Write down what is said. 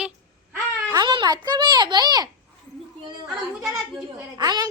આમ આમ હાથ કર ભાઈ, ભાઈ. આમ.